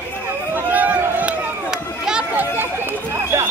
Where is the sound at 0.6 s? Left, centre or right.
Right.